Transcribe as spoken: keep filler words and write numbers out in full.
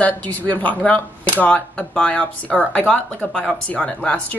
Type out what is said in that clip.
That, do you see what I'm talking about? I got a biopsy, or I got like a biopsy on it last year.